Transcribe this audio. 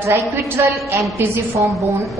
Triquetral and pisiform bone.